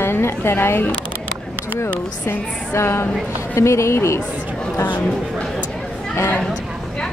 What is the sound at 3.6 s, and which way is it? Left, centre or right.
Speech, left.